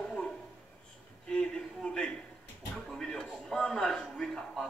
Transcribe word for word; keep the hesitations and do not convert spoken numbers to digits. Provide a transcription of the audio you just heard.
เจดิกูเลย我可不为了，妈那是为他把。